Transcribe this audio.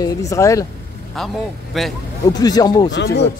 l'Israël? Un mot, paix. Ou plusieurs mots, si tu veux.